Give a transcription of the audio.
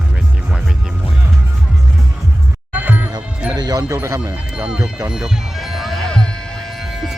เวทีมวยเวทีมวย นี่ครับไม่ได้ย้อนยุคนะครับเนี่ยย้อนยุคย้อนยุค